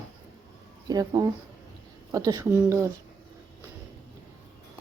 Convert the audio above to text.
কীরকম কত সুন্দর।